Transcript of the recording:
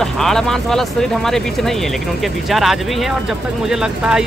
हाड़ मांस वाला शरीर हमारे बीच नहीं है, लेकिन उनके विचार आज भी हैं। और जब तक मुझे लगता है।